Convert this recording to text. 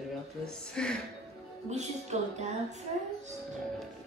About this. We should go down first.